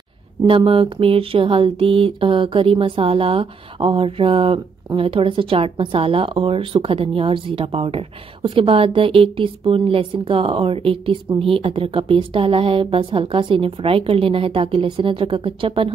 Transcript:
नमक, मिर्च, हल्दी, करी मसाला और थोड़ा सा चाट मसाला और सूखा धनिया और ज़ीरा पाउडर। उसके बाद 1 टीस्पून लहसुन का और 1 टीस्पून ही अदरक का पेस्ट डाला है। बस हल्का से इन्हें फ्राई कर लेना है ताकि लहसुन अदरक का कच्चापन।